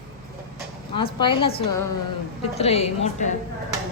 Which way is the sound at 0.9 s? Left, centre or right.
Centre.